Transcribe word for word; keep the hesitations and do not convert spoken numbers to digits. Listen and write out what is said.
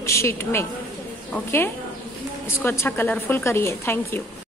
Sheet में। Okay, इसको अच्छा कलरफुल करिए। Thank you.